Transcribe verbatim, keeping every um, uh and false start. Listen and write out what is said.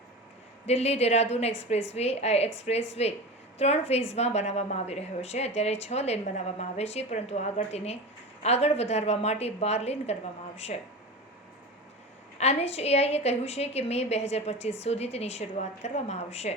Delhi Dehradun expressway. આ expressway ત્રણ ફેઝમાં બનાવવામાં આવી રહ્યો છે. અત્યારે છ લેન બનાવવામાં આવે છે, પરંતુ આગળ તેને આગળ વધારવા માટે બાર લેન કરવામાં આવશે. એનએચએઆઈએ કહ્યું છે કે મે બે હજાર પચીસ સુધી તેની શરૂઆત કરવામાં આવશે.